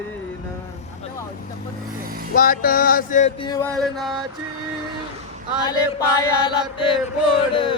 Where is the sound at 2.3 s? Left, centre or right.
Left.